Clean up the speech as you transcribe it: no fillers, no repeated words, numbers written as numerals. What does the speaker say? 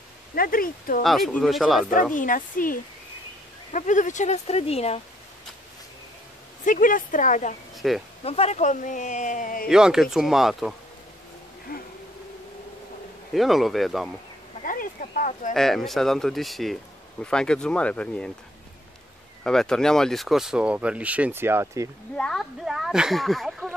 Là dritto, vedi Ah, dove c'è la l'albero? Stradina, sì. Proprio dove c'è la stradina. Segui la strada. Sì. Non fare come... Io ho anche zoomato. Io non lo vedo, amo. Magari è scappato, eh. Mi sa tanto di sì. Mi fa anche zoomare per niente. Vabbè, torniamo al discorso per gli scienziati. Bla bla bla, eccolo.